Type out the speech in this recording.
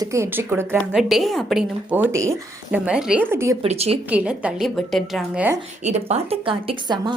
Entry கொடுக்குறாங்க. டே அப்படின்னும் போதே நம்ம ரேவதியை பிடிச்சி கீழே தள்ளி விட்டுடுறாங்க. இதை பார்த்து கார்த்திக் செம.